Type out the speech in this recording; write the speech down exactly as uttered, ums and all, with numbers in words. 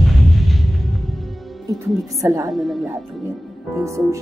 Ito may kasalanan ng lahat ng yan. Yung social.